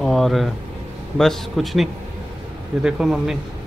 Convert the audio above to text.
और बस कुछ नहीं, ये देखो मम्मी।